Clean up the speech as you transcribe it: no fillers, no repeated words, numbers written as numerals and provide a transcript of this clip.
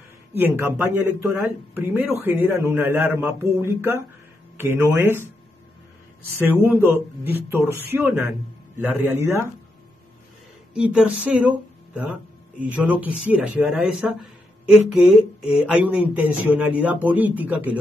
Y en campaña electoral, primero generan una alarma pública que no es, segundo, distorsionan la realidad, y tercero, ¿tá?, y yo no quisiera llegar a esa, es que hay una intencionalidad política que lo